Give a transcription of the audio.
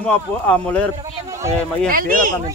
Vamos a moler maíz en piedra también.